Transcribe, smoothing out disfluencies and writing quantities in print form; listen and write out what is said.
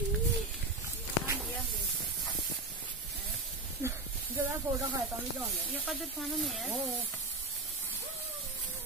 ये कदर खाना में है।